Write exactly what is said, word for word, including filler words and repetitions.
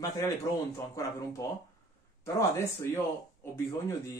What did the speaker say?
Materiale pronto ancora per un po', però adesso io ho bisogno di